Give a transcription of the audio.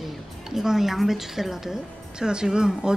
이거는 양배추 샐러드. 제가 지금